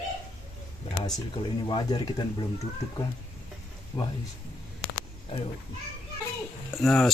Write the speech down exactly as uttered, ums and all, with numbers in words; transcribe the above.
Berhasil kalau ini wajar, kita belum tutup kan. Wah, is. Ayo. Nah.